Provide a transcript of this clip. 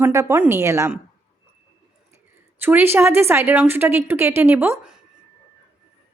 ঘন্টা পর নিয়ে এলাম। ছুরির সাহায্যে সাইডের অংশটাকে একটু কেটে নিব।